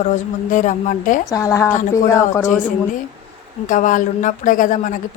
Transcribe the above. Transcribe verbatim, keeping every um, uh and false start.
రోజు ముందే రమ్మంటే చాలా హ్యాపీగా తను కూడా ఒక రోజు వచ్చేసింది. ఇంకా వాళ్ళు ఉన్నప్పుడే కదా మనకి.